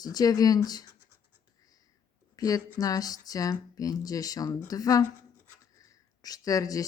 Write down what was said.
9, 15, 52, 40.